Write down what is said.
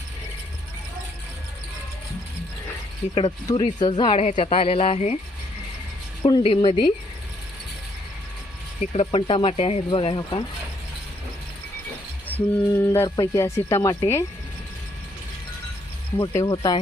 इकडं तुरीचं झाड ह्याच्यात आलेलं आहे कुंडीमध्ये. इकडं पण टमाटे आहेत बघा, हो का, सुंदरपैकी असे टमाटे मोठे होत आहेत.